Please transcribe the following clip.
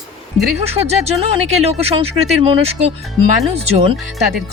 গৃহসজ্জার জন্য অনেকে লোকসংস্কৃতির মনস্ক মানুষজন তাদের।